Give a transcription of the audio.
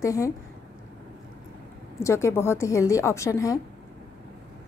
हैं, जो कि बहुत ही हेल्दी ऑप्शन है।